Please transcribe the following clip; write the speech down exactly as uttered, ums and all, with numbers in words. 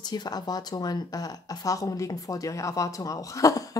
Erwartungen, äh, Erfahrungen liegen vor dir, ja, Erwartungen auch.